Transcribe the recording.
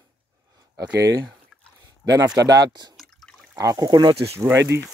Okay. Then after that, our coconut is ready.